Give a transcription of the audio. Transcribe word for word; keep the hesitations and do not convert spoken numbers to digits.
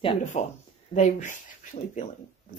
Yeah. Beautiful. They really feeling.